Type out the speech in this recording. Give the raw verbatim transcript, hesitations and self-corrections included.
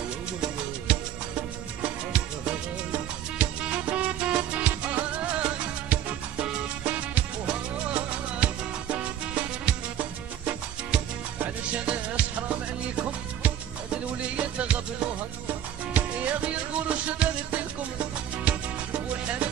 علاش ناس حرام عليكم هاد الولية تغبنوها، يا غير قولوا شدارت لكم.